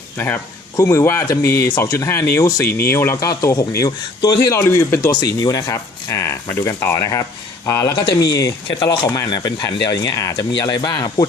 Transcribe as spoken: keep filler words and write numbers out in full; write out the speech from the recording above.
นะครับ คู่มือว่าจะมี สองจุดห้า นิ้ว สี่ นิ้ว แล้วก็ตัว หก นิ้ว ตัวที่เรารีวิวเป็นตัว สี่ นิ้วนะครับ อ่า มาดูกันต่อนะครับ อ่า แล้วก็จะมีแคตตาล็อกของมันนะเป็นแผ่นเดียวอย่างเงี้ยอาจจะมีอะไรบ้างพูด